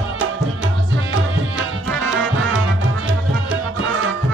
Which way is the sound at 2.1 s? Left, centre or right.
Right.